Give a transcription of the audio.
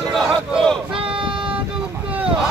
విశాఖ ఉక్కు.